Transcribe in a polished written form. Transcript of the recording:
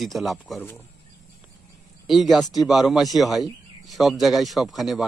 লাভ করব। এই গাছটি 12 মাসই হয়, সব জায়গায় সবখানে।